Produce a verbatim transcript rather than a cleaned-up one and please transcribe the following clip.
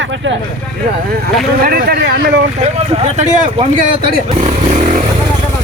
ತಡಿ, ತಡಿ, ಆಮೇಲೆ ಹೋಗೋಣ. ತಡಿ, ಒಮ್ಗೆ ತಡಿ.